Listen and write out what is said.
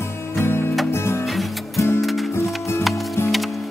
(no speech)